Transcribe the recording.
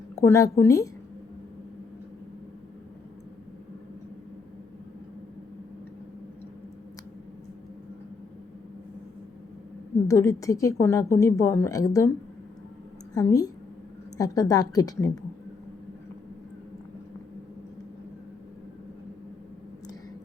কোনাকুনি দড়ির থেকে কোনাকুনি একদম আমি একটা দাগ কেটে নেব।